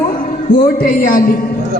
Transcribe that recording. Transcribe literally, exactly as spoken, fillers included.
ఓటేయాలి.